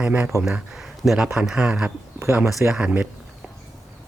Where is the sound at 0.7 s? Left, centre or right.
Centre.